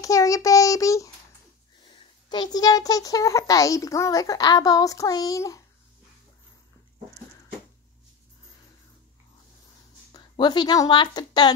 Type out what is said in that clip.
Care of your baby. Think you gotta take care of her baby. Gonna lick her eyeballs clean. Wolfie don't like the